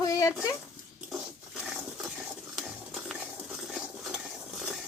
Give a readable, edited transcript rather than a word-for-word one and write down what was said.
হয়ে যাচ্ছে।